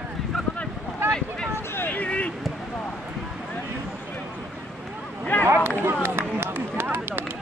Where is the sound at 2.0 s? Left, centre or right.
Centre.